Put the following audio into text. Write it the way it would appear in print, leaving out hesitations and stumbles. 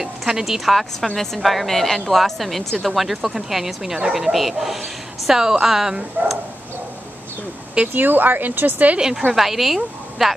kind of detox from this environment and blossom into the wonderful companions we know they're going to be. So if you are interested in providing that